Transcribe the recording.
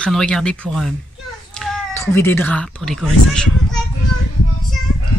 Train de regarder pour trouver des draps pour décorer sa chambre.